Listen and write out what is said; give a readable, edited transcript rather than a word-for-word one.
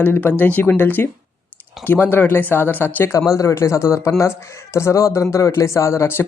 आलेली 85 क्विंटलची. किमान दर भेटले 6700, कमाल दर भेटले 7050, तर सर्वसाधारण दर भेटले 6800.